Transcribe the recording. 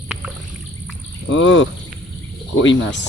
ও কই মাছ।